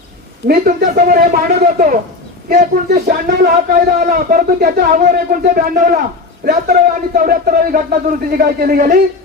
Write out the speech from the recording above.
मी तुमच्या समोर हे मांडत होतो की 1996ला हा कायदा आला, परंतु त्याच्या अगोदर 1992ला 73वी आणि 74वी घटना दुरुस्तीची काय केली गेली?